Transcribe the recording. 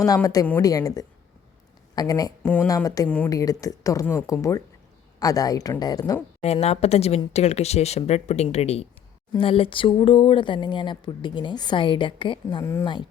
മൂന്നാമത്തെ മൂടിയാണിത്. അങ്ങനെ മൂന്നാമത്തെ മൂടിയെടുത്ത് തുറന്നു നോക്കുമ്പോൾ അതായിട്ടുണ്ടായിരുന്നു. 45 മിനിറ്റുകൾക്ക് ശേഷം bread pudding ready. നല്ല ചൂടോടെ തന്നെ ഞാൻ ആ പുഡിങ്ങിനെ സൈഡൊക്കെ നന്നായിട്ട്.